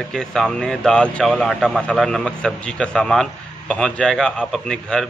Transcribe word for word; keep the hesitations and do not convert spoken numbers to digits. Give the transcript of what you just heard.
के सामने दाल, चावल, आटा, मसाला, नमक, सब्जी का सामान पहुंच जाएगा। आप अपने घर।